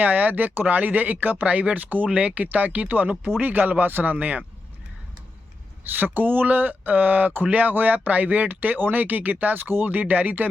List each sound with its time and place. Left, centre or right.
0.0 s speech: right
5.9 s speech: right